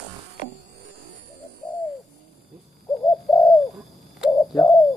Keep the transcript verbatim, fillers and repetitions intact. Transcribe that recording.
Yo.